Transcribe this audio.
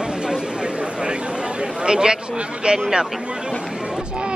Injections getting nothing.